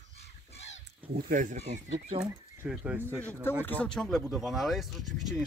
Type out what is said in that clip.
Łódka jest rekonstrukcją? Czy to jest coś nowego? Te łódki są ciągle budowane, ale jest to rzeczywiście.